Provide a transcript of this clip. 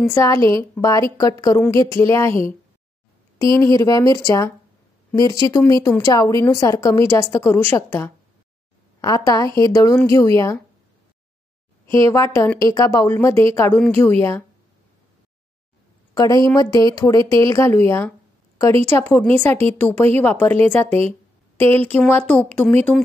Inch आले बारीक cut करून घेतलेले आहे. 3 हिरव्या मिरच्या. मिरची तुम्ही तुमच्या आवडीनुसार कमी जास्त करू शकता. आता हे दळून घेऊया. हे वाटण एका बाउलमध्ये काढून घेऊया. कढईमध्ये थोडे तेल घालूया. कढीच्या फोडणीसाठी तूपही वापरले जाते. तेल किंवा तूप तुम्ही तुमच्या